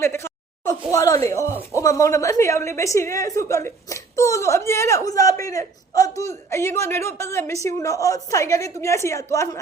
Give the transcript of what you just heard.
တခါကိုကတော့လေအော်ကိုမမောင်နှမနှစ်ယောက်လေးပဲရှိတယ်ဆိုပြီးတော့လေသူ့ဆိုအမြဲတမ်းဦးစားပေးတယ်။အော်သူအရင်တော့တွေတော့ပိုက်ဆံမရှိဘူးနော်။အော်ဆိုင်ကလေးသူများဆီကသွား။